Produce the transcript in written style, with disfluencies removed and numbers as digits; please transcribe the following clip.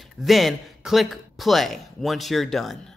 Then click play once you're done.